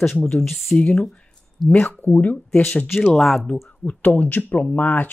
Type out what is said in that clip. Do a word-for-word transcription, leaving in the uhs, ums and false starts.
Mudam de signo, Mercúrio deixa de lado o tom diplomático,